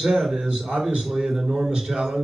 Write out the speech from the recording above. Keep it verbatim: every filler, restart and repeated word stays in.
Said is obviously an enormous challenge.